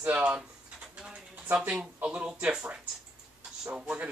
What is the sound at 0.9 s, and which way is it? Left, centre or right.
Mechanisms, right.